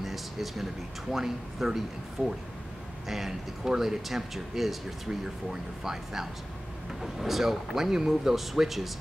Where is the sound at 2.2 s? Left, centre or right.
Right.